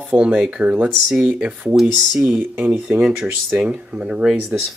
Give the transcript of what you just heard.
Wafflemaker. Let's see if we see anything interesting. I'm going to raise this